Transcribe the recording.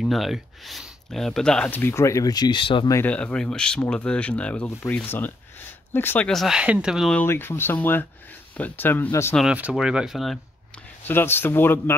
Know. But that had to be greatly reduced, so I've made a very much smaller version there with all the breathers on it. Looks like there's a hint of an oil leak from somewhere, but that's not enough to worry about for now. So that's the water.